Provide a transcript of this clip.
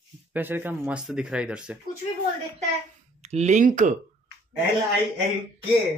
वैसे क्या मस्त दिख रहा है इधर से। कुछ भी बोल देता है। Link LINK।